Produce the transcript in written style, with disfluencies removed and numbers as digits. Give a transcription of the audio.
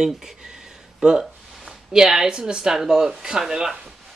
But yeah, it's understandable, kind of.